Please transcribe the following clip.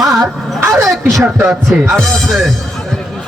আর আরো একটি শর্ত আছে। আরো আছে।